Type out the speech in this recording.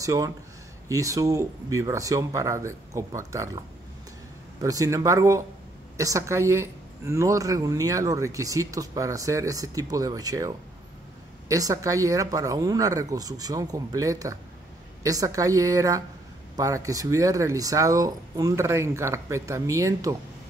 Y su vibración para compactarlo. Pero sin embargo, esa calle no reunía los requisitos para hacer ese tipo de bacheo. Esa calle era para una reconstrucción completa. Esa calle era para que se hubiera realizado un reencarpetamiento.